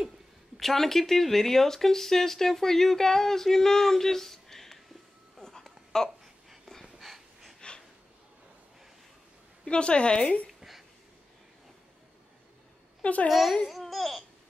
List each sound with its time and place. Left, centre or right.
0.6 s speech: centre
6.0 s babbling: centre
6.8 s wheeze: centre
9.7 s a woman's voice: left
13.0 s a child's voice: left
13.3 s speech: centre